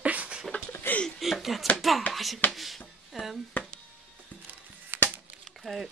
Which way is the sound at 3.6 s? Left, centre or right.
Left.